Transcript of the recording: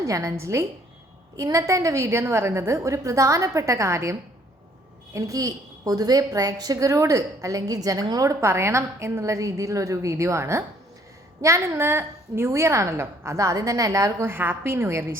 ഞാൻ അഞ്ജലി. ഇന്നത്തെ എന്റെ വീഡിയോ എന്ന് പറയുന്നത് ഒരു പ്രധാനപ്പെട്ട കാര്യം എനിക്ക് പൊതുവെ പ്രേക്ഷകരോട് അല്ലെങ്കിൽ ജനങ്ങളോട് പറയണം എന്നുള്ള രീതിയിലുള്ളൊരു വീഡിയോ ആണ്. ഞാനിന്ന് ന്യൂ ഇയർ ആണല്ലോ, അത് ആദ്യം തന്നെ എല്ലാവർക്കും happy new year wish.